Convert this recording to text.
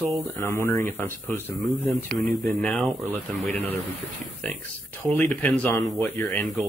Old, and I'm wondering if I'm supposed to move them to a new bin now or let them wait another week or two. Thanks. Totally depends on what your end goal.